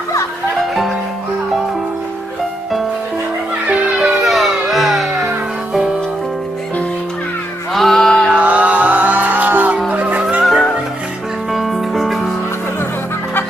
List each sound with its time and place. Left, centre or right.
3.6 s music: right
3.9 s music: centre
7.7 s music: centre
8.3 s music: right
10.4 s music: centre